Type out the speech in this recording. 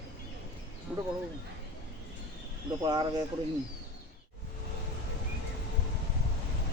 উঠে পড়ো, উঠে পড়ো, আর করে নি।